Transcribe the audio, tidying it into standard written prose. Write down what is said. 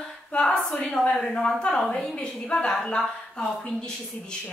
a soli 9,99 € invece di pagarla a 15-16